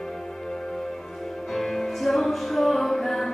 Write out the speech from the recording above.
Wciąż kocham.